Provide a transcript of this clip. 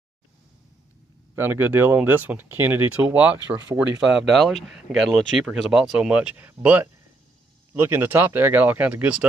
Found a good deal on this one, Kennedy toolbox for $45. I got a little cheaper because I bought so much. But look in the top there, I got all kinds of good stuff.